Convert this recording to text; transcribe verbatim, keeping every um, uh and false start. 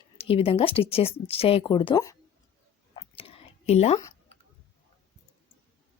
ఈ విధంగా స్టిచ్ చేయకూడదు. ఇలా.